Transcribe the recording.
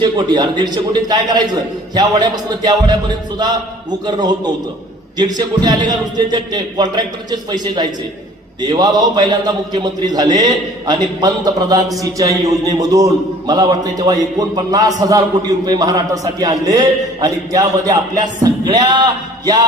कोटी. आणि 150 कोटीत काय करायचं? ह्या वड्यापासून त्या वड्यापर्यंत सुद्धा उकरणं होत नव्हतं. 150 कोटी आले का नुसते ते कॉन्ट्रॅक्टरचेच पैसे जायचे. देवाभाऊ पहिल्यांदा मुख्यमंत्री झाले आणि पंतप्रधान सिंचाई योजनेमधून मला वाटतंय तेव्हा 49,000 कोटी रुपये महाराष्ट्रासाठी आणले आणि त्यामध्ये आपल्या सगळ्या या.